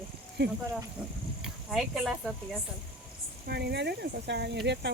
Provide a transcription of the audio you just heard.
નકર high class હતી અસલ. પાણી ના જડે ને પછી અહીંયા રેતા.